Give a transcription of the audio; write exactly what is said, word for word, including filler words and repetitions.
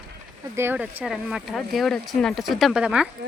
దేవుడు వచ్చారనమాట. దేవుడు వచ్చిందంట, చూద్దాం పదమా.